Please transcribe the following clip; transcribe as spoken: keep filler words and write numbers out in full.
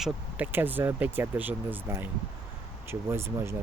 Що таке зробити, я даже не знаю. Чи возможно.